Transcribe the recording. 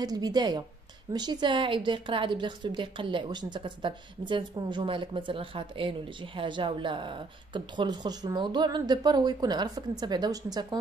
هاد البداية، ماشي تا يبدا يقرا عاد يبدا خصو يبدا يقلع واش انت كتهضر. مثلا تكون جمالك مثلا خاطئين ولا شي حاجة، ولا كتدخل وتخرج في الموضوع، من départ هو يكون عارفك انت بعدا واش انت.